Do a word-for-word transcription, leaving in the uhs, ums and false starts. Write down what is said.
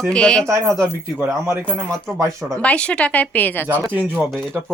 Same ব্যাগটা চার হাজার বিক্রি করে, আমার এখানে মাত্র বাইশশো টাকা। বাইশশো টাকায় পেয়ে যাচ্ছে। চেঞ্জ হবে এটা।